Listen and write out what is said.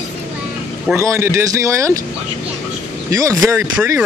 We're going to Disneyland? You look very pretty.